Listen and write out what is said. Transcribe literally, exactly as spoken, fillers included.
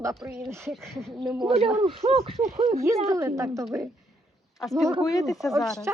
Приїдеш, як не можна. Грушок сухих. Їздили так то ви. А спілкуєтеся зараз?